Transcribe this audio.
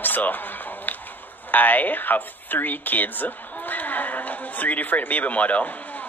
So, I have 3 kids, 3 different baby mother.